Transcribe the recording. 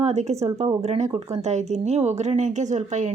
ಅದಕ್ಕೆ ಸ್ವಲ್ಪ ಒಗ್ಗರಣೆ ಕುಟ್ಕೊತಾ ಇದ್ದೀನಿ. ಒಗ್ಗರಣೆಗೆ ಸ್ವಲ್ಪ.